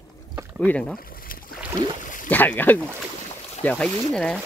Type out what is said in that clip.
Ui đằng đó. Trời ơi. Giờ phải dí nữa nè.